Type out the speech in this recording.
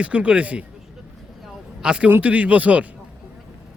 School করেছি আজকে 29 বছর।